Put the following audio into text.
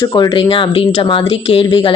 கொள்றீங்க அப்படின்ற மாதிரி கேள்விகளை.